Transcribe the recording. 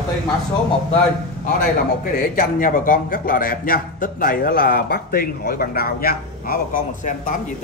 Tiên mã số 1T. Ở đây là một cái đĩa tranh nha bà con, rất là đẹp nha. Tích này là Bát Tiên hội bàn đào nha. Đó bà con mình xem 8 vị.